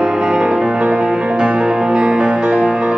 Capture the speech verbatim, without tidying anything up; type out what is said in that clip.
(no speech)